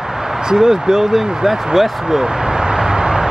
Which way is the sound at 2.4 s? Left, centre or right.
Right.